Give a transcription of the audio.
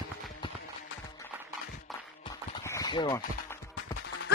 Here one.